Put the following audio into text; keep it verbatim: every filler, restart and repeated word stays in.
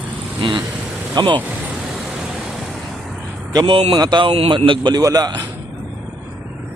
Mm. Kamo. Kamo ang mga taong ma- nagbaliwala.